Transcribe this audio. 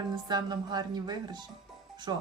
Принесе нам гарні виграші. Що?